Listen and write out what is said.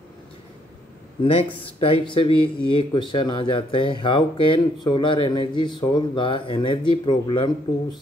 Next type से भी ये क्वेश्चन आ जाता है, how can solar energy solve the energy problem to